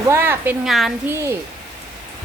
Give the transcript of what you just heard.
ว่าเป็นงานที่